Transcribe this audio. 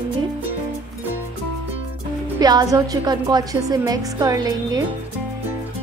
प्याज और चिकन को अच्छे से मिक्स कर लेंगे।